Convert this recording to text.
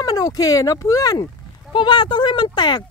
มันโอเคนะเพื่อน เพราะว่าต้องให้มันแตก